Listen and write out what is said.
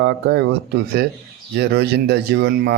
આ કઈ વસ્તુ છે જે રોજિંદા જીવનમાં?